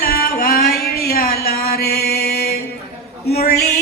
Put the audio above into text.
ಇಳಿಯಲಾರೆ. ಮುಳ್ಳಿ.